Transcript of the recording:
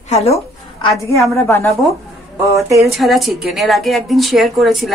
Hello, আজকে আমরা বানাবো তেল ছাড়া চিকেন। এর আগে একদিন শেয়ার করেছিলাম।